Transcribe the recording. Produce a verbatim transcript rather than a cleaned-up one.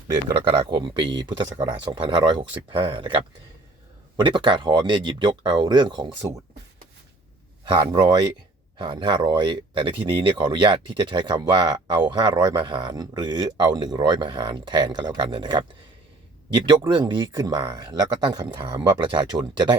เดือนกรกฎาคมปีพุทธศักราช สองพันห้าร้อยหกสิบห้า นะครับ วันนี้ประกาศหอมเนี่ยหยิบยกเอาเรื่องของสูตร หารร้อยหารห้าร้อยแต่ในที่นี้เนี่ยขออนุญาตที่จะใช้คำว่าเอาห้าร้อยมาหารหรือเอาหนึ่งร้อยมาหารแทนกันแล้วกันนะครับ หยิบยกเรื่องนี้ขึ้นมาแล้วก็ตั้งคำถามว่าประชาชนจะได้